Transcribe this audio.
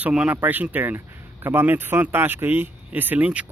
Somando a parte interna. Acabamento fantástico aí, excelente.